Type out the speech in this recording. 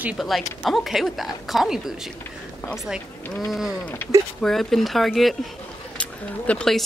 But like, I'm okay with that. Call me bougie. I was like, We're up in Target, the place.